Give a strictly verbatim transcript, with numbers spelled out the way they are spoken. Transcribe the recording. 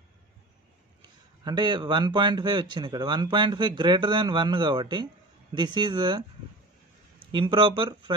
అంటే one point five వచ్చింది ఇక్కడ one point five greater than one కాబట్టి this is improper.